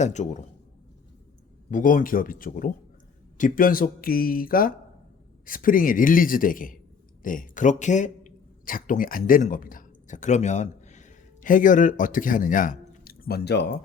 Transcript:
쪽으로, 무거운 기어비 쪽으로 뒷변속기가 스프링이 릴리즈 되게, 네, 그렇게 작동이 안 되는 겁니다. 자, 그러면 해결을 어떻게 하느냐? 먼저